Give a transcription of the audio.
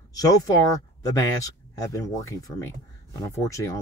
So far, the masks have been working for me. But unfortunately,